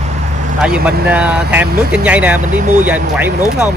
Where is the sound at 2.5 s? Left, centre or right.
Right.